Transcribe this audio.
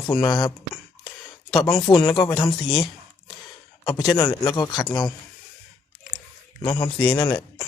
ฝุ่นมาครับ ถอดบังฝุ่นแล้วก็ไปทำสี เอาไปเช็ดนั่นแหละแล้วก็ขัดเงา น้องทำสีนั่นแหละ